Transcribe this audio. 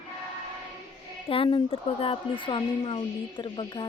त्यानंतर बघा आपली स्वामी माऊली. तर बघा.